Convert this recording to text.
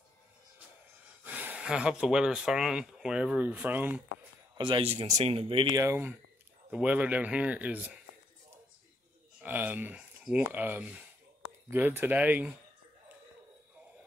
I hope the weather's fine wherever you're from. Because as you can see in the video, the weather down here is good today.